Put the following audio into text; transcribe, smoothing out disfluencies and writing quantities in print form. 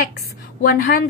X, 100.